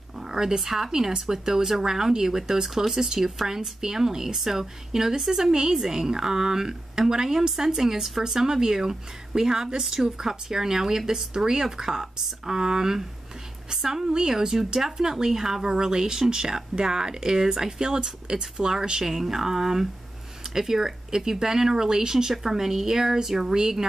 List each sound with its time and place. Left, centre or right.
0.2 s a woman's voice: centre